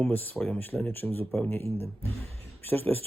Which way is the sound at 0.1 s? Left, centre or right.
Left.